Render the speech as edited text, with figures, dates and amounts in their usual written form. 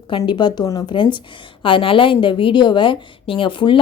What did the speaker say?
கண்டிப்பாக தோணும் ஃப்ரெண்ட்ஸ். அதனால் இந்த வீடியோவை நீங்கள் ஃபுல்லாக